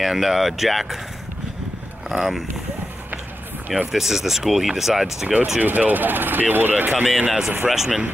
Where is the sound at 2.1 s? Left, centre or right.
Centre.